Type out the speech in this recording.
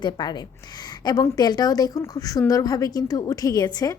পারে। এবং তেলটাও দেখুন খুব সুন্দরভাবে কিন্তু উঠে গেছে।